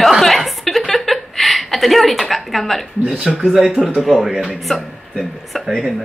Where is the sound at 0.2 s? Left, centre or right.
Centre.